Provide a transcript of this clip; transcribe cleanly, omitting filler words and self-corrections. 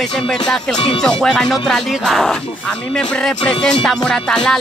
En verdad que el Hincho juega en otra liga. A mí me representa Moratalaz,